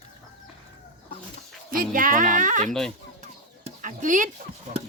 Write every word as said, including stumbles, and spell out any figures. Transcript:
กรีดยา หัวน้ำเต็มเลย อังกฤษ.